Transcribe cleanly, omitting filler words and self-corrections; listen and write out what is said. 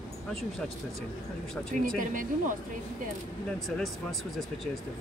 Ajung și la cetățeni. Ajung și la Prin cetățeni. Intermediul nostru, evident. Bineînțeles, v-am spus despre ce este.